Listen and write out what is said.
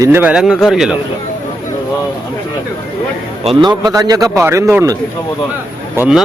ഇതിന്റെ വില നിങ്ങൾക്ക് അറിയില്ലല്ലോ. 1.35 പറയും തോന്നുന്നു. 1.